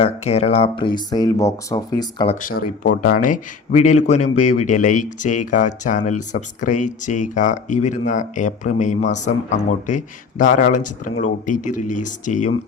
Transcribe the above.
Kerala presale box office collection റിപ്പോർട്ടാണ്. വീഡിയോയിൽ മുൻപ് വീഡിയോ ലൈക്ക് ചെയ്യുക, ചാനൽ സബ്സ്ക്രൈബ് ചെയ്യുക. ഈ വരുന്ന ഏപ്രിൽ മെയ് മാസം അങ്ങോട്ട് ധാരാളം ചിത്രങ്ങൾ OTT release ചെയ്യും.